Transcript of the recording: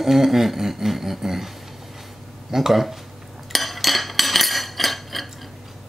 Okay.